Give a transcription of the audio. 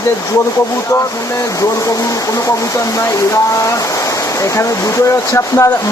যে জোর কবুতর, আসলে জোর কবুতর কোনো কবুতর না, এরা এখানে দুটোই হচ্ছে আপনার।